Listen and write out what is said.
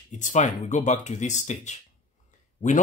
It's fine. We go back to this stage. We know.